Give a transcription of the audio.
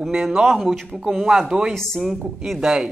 O menor múltiplo comum a 2, 5 e 10.